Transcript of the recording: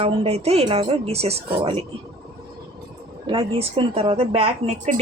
Round అయితే ఇలాగ గీసేసుకోవాలి. ఇలా గీసుకున్న తర్వాత బ్యాక్ నెక్.